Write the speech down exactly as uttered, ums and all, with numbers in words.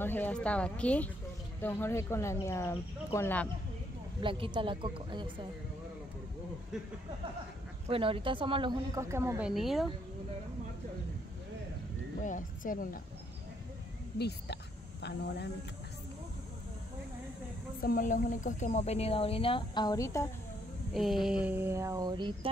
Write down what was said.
Jorge ya estaba aquí. Don Jorge con la con la Blanquita, la Coco. Ahí está. Bueno, ahorita somos los únicos que hemos venido. Voy a hacer una vista panorámica. Somos los únicos que hemos venido ahorita. Ahorita, eh, ahorita.